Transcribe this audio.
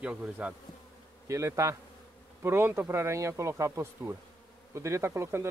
Aqui, ó, gurizada. Que ele tá pronto para a rainha colocar a postura. Poderia estar colocando.